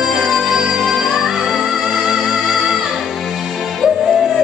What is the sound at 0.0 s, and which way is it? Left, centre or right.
Music, centre.